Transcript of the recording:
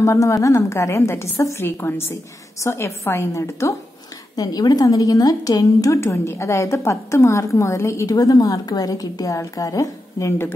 എന്ന് പറഞ്ഞാൽ നമുക്കറിയാം, that is a frequency. So Fi എന്ന് എടുത്തു. Then ഇവിടെ തന്നിരിക്കുന്നത് 10 to 20, അതായത് 10 മാർക്ക് മുതൽ 20 മാർക്ക് വരെ കിട്ടിയ ആൾക്കാർ രണ്ട്.